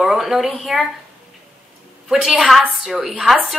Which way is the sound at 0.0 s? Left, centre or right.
Centre.